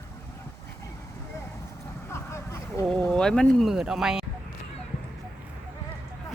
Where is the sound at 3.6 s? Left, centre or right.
Centre.